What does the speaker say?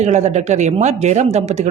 Doctor MR Jayaram ದಂಪತಿಗಳು.